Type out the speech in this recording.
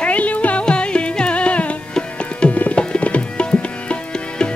حلوة وياه.